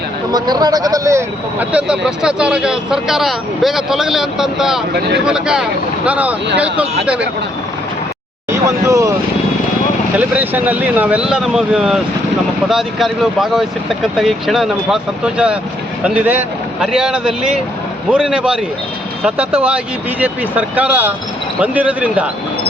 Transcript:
ನಮ್ಮ ಕರ್ನಾಟಕದಲ್ಲಿ ಅತ್ಯಂತ ಭ್ರಷ್ಟಾಚಾರ ಸರ್ಕಾರ ಬೇಗ ತೊಲಗಲಿ ಅಂತಂತ ಈ ಮೂಲಕ ನಾನು ಕೇಳಿಕೊಳ್ತಿದ್ದೇನೆ. ಈ ಒಂದು ಸೆಲೆಬ್ರೇಷನ್ನಲ್ಲಿ ನಾವೆಲ್ಲ ನಮ್ಮ ಪದಾಧಿಕಾರಿಗಳು ಭಾಗವಹಿಸಿರ್ತಕ್ಕಂಥ ಈ ಕ್ಷಣ ನಮ್ಗೆ ಭಾಳ ಸಂತೋಷ ತಂದಿದೆ. ಹರಿಯಾಣದಲ್ಲಿ ಮೂರನೇ ಬಾರಿ ಸತತವಾಗಿ ಬಿಜೆಪಿ ಸರ್ಕಾರ ಬಂದಿರೋದ್ರಿಂದ.